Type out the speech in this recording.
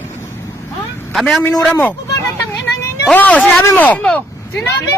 Kami ang minura mo. Ko ba natangina ninyo? Oo, sinabi mo. Sinabi.